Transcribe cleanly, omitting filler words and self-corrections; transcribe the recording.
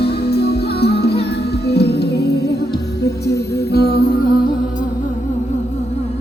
เจ้าของคำเดียวว่าจือบ่